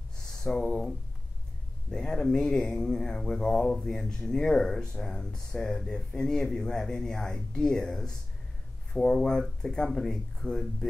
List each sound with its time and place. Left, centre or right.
0.4 s speech: centre
1.9 s speech: centre